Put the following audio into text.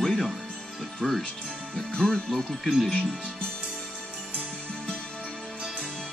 Radar. But first, the current local conditions.